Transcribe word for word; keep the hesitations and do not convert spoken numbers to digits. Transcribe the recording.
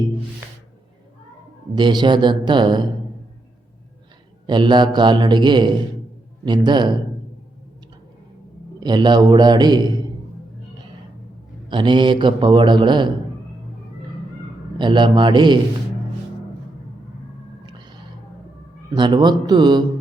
ದೇಶಾದ್ಯಂತ ಎಲ್ಲ ಕಾಲ್ನಡಿಗೆನಿಂದ ಎಲ್ಲ ಓಡಾಡಿ ಅನೇಕ ಪವಾಡಗಳ ಎಲ್ಲ ಮಾಡಿ ನಲವತ್ತು.